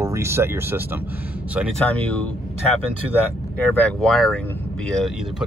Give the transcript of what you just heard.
Reset your system. So anytime you tap into that airbag wiring via either putting